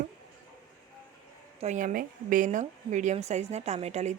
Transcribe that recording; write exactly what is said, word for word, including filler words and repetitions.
તો અહીંયા મેં બે નંગ મીડિયમ સાઇઝના ટામેટાં લીધા.